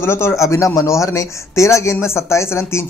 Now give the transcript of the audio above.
और अभिनव मनोहर ने 13 गेंद में 27 रन 3।